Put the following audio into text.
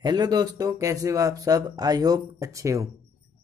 Hello दोस्तों, कैसे हो आप सब। I hope अच्छे हो।